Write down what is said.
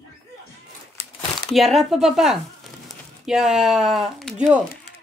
Y a Raspa Papá y a yo.